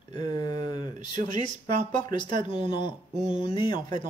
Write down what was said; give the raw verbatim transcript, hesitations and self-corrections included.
euh, surgissent, peu importe le stade où on, en, où on est en fait.